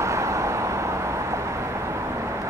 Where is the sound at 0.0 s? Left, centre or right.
Right.